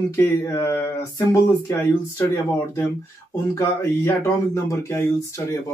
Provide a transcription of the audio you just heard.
उनके सिंबल्स क्या है, you will study about them. उनका ये एटॉमिक नंबर क्या है, you will study about.